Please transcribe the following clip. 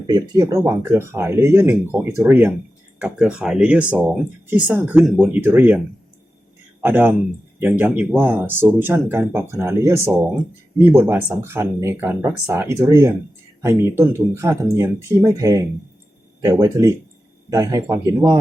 เปรียบเทียบระหว่างเครือข่ายเลเยอร์1ของ Ethereum กับเครือข่ายเลเยอร์2ที่สร้างขึ้นบน Ethereum อดัมยังย้ำอีกว่าโซลูชันการปรับขนาดเลเยอร์2มีบทบาทสำคัญในการรักษา Ethereum ให้มีต้นทุนค่าธรรมเนียมที่ไม่แพง แต่ไวทลิกได้ให้ความเห็นว่า